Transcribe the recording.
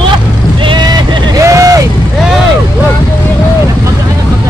Hey! Hey!